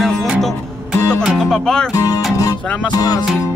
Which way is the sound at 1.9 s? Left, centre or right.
Left.